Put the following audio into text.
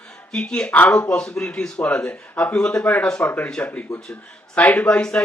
কি কি আরো পসিবিলিটিস করা যায়। আপনি হতে পারে একটা সরকারি চাকরি করছেন, side by side.